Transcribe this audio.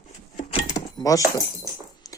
Бачите?